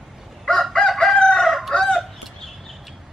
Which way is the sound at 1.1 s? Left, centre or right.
Left.